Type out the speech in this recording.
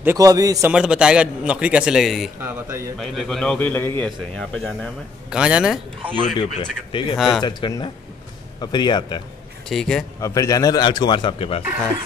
देखो अभी समर्थ बताएगा नौकरी कैसे लगेगी। हाँ बताइए। भाई देखो नौकरी लगेगी ऐसे, यहाँ पे जाना है हमें। कहाँ जाना है? यूट्यूब पे, ठीक है। हाँ। फिर सर्च करना है और फिर ये आता है, ठीक है। और फिर जाना है राजकुमार साहब के पास। हाँ।